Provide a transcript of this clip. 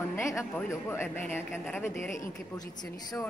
Ma poi dopo è bene anche andare a vedere in che posizioni sono.